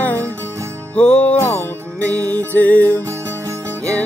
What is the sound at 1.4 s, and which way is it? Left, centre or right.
Music, left.